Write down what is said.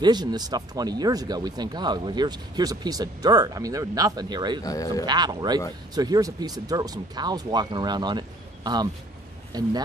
Envision this stuff 20 years ago. We think, oh, well, here's a piece of dirt. I mean, there was nothing here, right? Some cattle, right? So here's a piece of dirt with some cows walking around on it. And